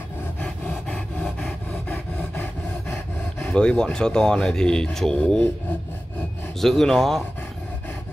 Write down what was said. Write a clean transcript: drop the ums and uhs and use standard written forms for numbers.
Với bọn chó to này thì chủ giữ nó.